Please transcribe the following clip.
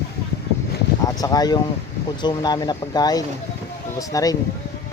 At saka yung konsumo namin na pagkain, ubos na rin.